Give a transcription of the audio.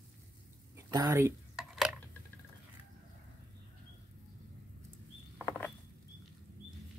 Tarik.